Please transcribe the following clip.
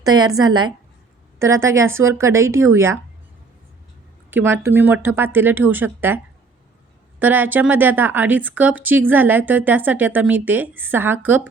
तयार झाला आहे. तर आता गॅसवर कढई ठेवूया किंवा तुम्ही मोठं पातेलं ठेवू शकताय. तर याच्यामध्ये आता 2.5 कप चीक झाला आहे, तर त्यासाठी आता मी ते 6 कप.